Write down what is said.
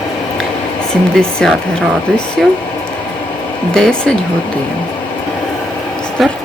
70 градусів, 10 годин. Старт.